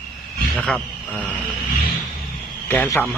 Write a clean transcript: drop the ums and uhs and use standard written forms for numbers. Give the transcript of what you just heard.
นะครับ แกน